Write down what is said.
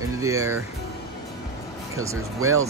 Into the air, because there's whales.